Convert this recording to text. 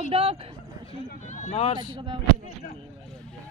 Dog. Nurse.